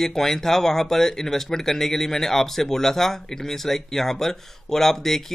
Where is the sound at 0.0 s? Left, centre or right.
Centre.